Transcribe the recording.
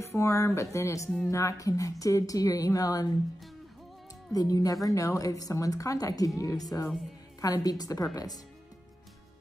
Form, but then it's not connected to your email, and then you never know if someone's contacted you, so kind of beats the purpose.